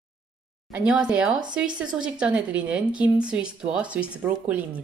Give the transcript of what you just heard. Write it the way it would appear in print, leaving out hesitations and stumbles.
안녕하세요. 스위스 소식 전해드리는 김스위스투어 스위스 브로콜리입니다.